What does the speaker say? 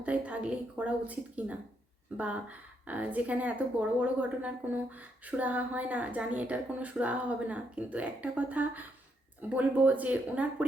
থাকলেই করা উচিত কি না, বা যেখানে এত বড় বড় ঘটনার কোনো সুরাহা হয় না, জানি এটার কোনো সুরাহা হবে না, কিন্তু একটা কথা বলবো যে ওনার।